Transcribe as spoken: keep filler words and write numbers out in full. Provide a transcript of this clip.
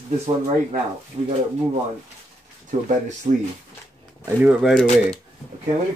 This one right now. We gotta move on to a better sleeve. I knew it right away. Okay, I'm gonna